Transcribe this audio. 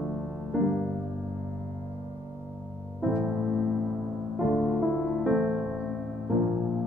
(no speech)